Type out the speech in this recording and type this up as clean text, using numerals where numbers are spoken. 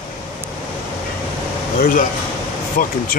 There's that fucking